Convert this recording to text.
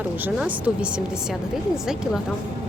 Морожена 180 гривень за кілограм.